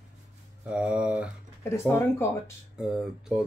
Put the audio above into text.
Restoran Kovač. To.